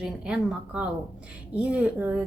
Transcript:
Джейн Енн Маккалоу. І